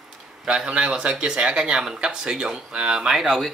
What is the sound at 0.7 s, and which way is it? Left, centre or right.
Speech, centre.